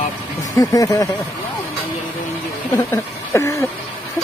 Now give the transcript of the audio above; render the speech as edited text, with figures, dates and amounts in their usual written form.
Ya, tunjuk.